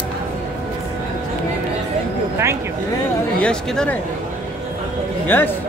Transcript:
Thank you. यश किधर है? यश।